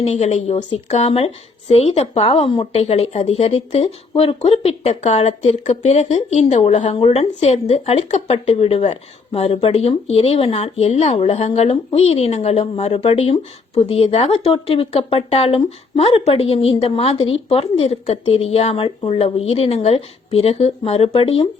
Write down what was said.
வினைகளை யோசிக்காமல் செய்த பாவ மூட்டைகளை அதிகரித்து ஒரு குறிப்பிட்ட காலத்திற்கு பிறகு இந்த உலகங்களுடன் சேர்ந்து அழிக்கப்பட்டு விடுவர். மறுபடியும் இறைவனால் எல்லா உலகங்களும் உயிரினங்களும் மறுபடியும் புதியதாக தோற்றுவிக்கப்பட்டாலும் மறுபடியும் இந்த மாதிரி பிறந்திருக்க தெரியாமல் உள்ள உயிரினங்கள் பிறகு மறுபடியும்.